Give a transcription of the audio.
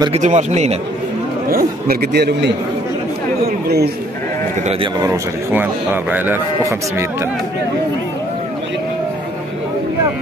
مرقدو مارش منين؟ المرقد ديالو منين؟ البروج. المرقد ديال البروج الاخوان 4500 درهم.